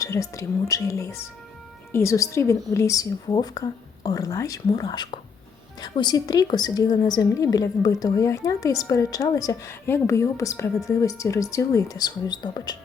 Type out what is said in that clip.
Через дрімучий ліс. І зустрів він у лісі вовка, орла й мурашку. Усі трійко сиділи на землі біля вбитого ягняти і сперечалися, як би його по справедливості розділити свою здобич.